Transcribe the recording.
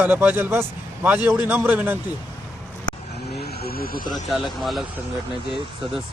झालं पाहिजे. बस माझी एवढी नम्र विनंती. आम्ही भूमिपुत्र चालक मालक संघटनेचे एक सदस्य.